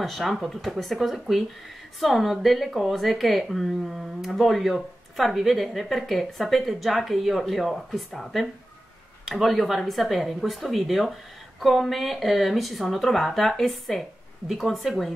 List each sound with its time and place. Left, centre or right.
0.0 s speech: centre